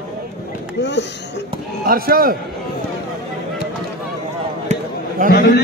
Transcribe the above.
Arsh.